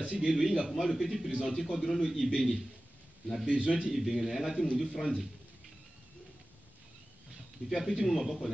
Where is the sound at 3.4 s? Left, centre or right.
Right.